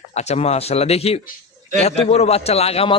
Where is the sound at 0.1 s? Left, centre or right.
Left.